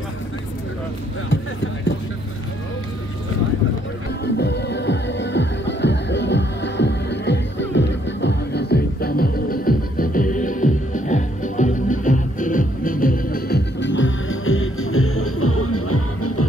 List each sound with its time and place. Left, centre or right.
4.2 s music: left